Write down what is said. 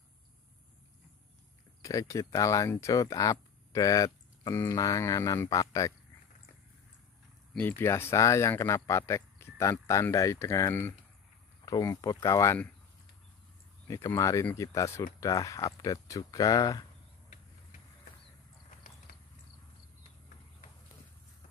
Oke, kita lanjut update penanganan patek. Ini biasa yang kena patek kita tandai dengan rumput kawan. Ini kemarin kita sudah update juga.